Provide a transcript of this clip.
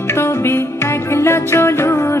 তবে একলা চলো।